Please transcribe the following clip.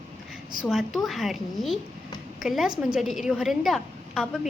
Suatu hari, kelas menjadi riuh rendah apabila